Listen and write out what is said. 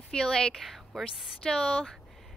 I feel like we're still